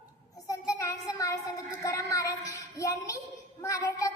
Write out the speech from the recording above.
संत ज्ञानेश्वर महाराज, संत तुकाराम महाराज यांनी महाराष्ट्रात.